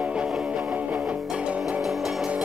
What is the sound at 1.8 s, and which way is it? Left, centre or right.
Music, centre.